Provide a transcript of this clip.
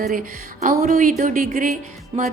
ಅವರು ಇದು ಡಿಗ್ರಿ.